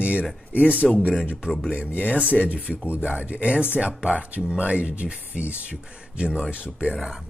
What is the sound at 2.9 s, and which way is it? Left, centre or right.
Speech, right.